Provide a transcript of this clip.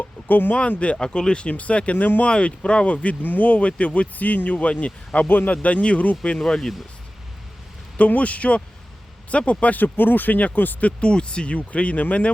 Команди, а колишні МСЕКи, не мають права відмовити в оцінюванні або наданні групи інвалідності. Тому що це, по-перше, порушення Конституції України. Ми не